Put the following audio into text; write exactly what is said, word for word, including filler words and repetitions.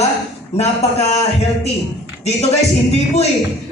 Napaka-healthy. Dito guys, hindi po eh.